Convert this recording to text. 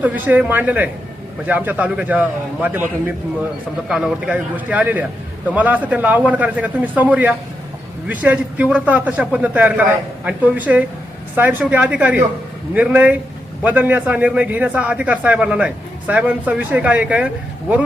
तो विषय मांडलेला आहे, म्हणजे आमच्या तालुक्याच्या माध्यमातून मी समजा कानावरती काही गोष्टी आलेल्या, तर मला असं त्यांना आव्हान करायचं आहे का तुम्ही समोर या, विषयाची तीव्रता तशा पद्धतीने तयार करा आणि तो विषय साहेब शेवटी अधिकारी आहे. निर्णय बदलण्याचा, निर्णय घेण्याचा अधिकार साहेबांना नाही. साहेबांचा विषय काय आहे, काय वरून.